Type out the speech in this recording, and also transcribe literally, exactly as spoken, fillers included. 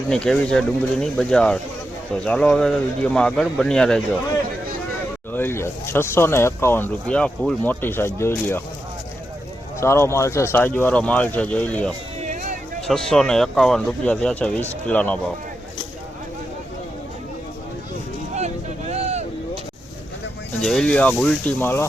ની કેવી છે ડુંગળીની બજાર. તો ચાલો હવે વિડીયોમાં આગળ બન્યા રહેજો. જોઈ લ્યો, છસો ને એકાવન રૂપિયા, ફૂલ મોટી સાઈઝ જોઈ લ્યો. સારો માલ છે, સાઈઝ વાળો માલ છે, જોઈ લ્યો. છસો ને એકાવન રૂપિયા થયા છે વીસ કિલોનો ભાવ. જોઈ લ્યો, આ ગુલટી માલ.